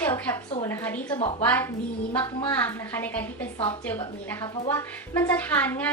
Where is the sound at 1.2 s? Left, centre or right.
Left.